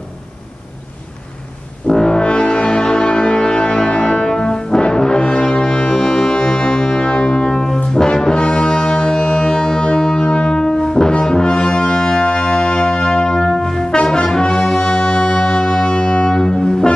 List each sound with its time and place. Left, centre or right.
1.9 s brass instrument: centre